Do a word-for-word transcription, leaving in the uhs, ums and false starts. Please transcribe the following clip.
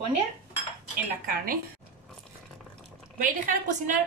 Poner en la carne. Voy a dejar cocinar.